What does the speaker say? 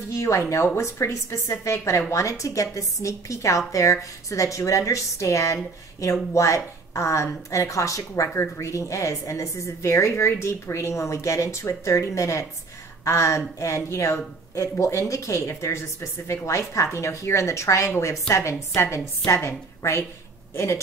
You. I know it was pretty specific, but I wanted to get this sneak peek out there so that you would understand, you know, what an Akashic record reading is. And this is a very, very deep reading when we get into it, 30 minutes. And, you know, it will indicate if there's a specific life path. You know, here in the triangle, we have 7, 7, 7, right? In a